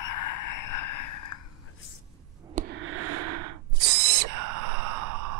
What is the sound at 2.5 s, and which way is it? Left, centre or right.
Owl, right.